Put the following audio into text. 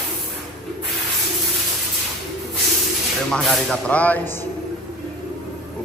Tem o Margarida atrás. O